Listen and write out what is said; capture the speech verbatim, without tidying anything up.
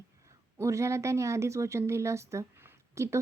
ऊर्जाला त्याने आधीच वचन दिलं असतं की तो.